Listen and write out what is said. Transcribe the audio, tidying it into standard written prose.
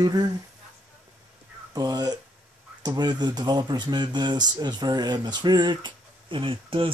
Shooter, but the way the developers made this is very atmospheric, and it does